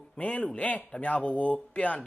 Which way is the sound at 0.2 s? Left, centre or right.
Left.